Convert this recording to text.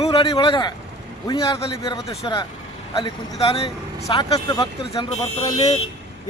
100 ಅಡಿ ಒಳಗೆ ಉಯ್ಯಾರದಲ್ಲಿ ವೀರಭದ್ರೇಶ್ವರ ಅಲ್ಲಿ ಕುಂತಿದ್ದಾನೆ. ಸಾಕಷ್ಟು ಭಕ್ತರು ಜನರು ಬರ್ತಾರೆ ಅಲ್ಲಿ.